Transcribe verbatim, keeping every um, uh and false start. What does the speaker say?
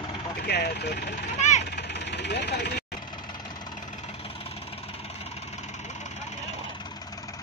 क्या है तो?